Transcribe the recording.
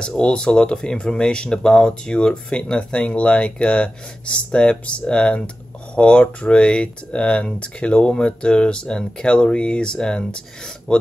Also a lot of information about your fitness thing, like steps and heart rate and kilometers and calories and what.